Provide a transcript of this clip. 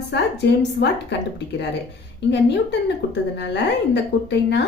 James what கண்டுபிடிக்கிறாரு. இங்க Newton கொடுத்ததுனால இந்த கூற்றை நான்